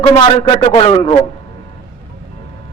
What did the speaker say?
கேட்டுக்கொள்கின்றோம்.